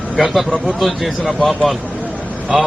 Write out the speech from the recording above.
గత ప్రభుత్వం చేసిన పాపాలు. ఆ